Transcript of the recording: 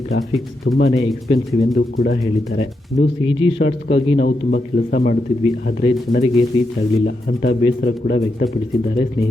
Graphics ತುಂಬಾನೇ expensive ಎಂದು ಕೂಡ ಹೇಳಿದ್ದಾರೆ. ಇನ್ನು CG ಶಾಟ್ಸ್ಗಾಗಿ ನಾವು ತುಂಬಾ ಕೆಲಸ ಮಾಡುತ್ತಿದ್ವಿ, ಆದರೆ ಜನರಿಗೆ ರೀಚ್ ಆಗಲಿಲ್ಲ ಅಂತ ಬೇಸರ ಕೂಡ ವ್ಯಕ್ತಪಡಿಸಿದ್ದಾರೆ ಸ್ನೇಹಿತರೆ.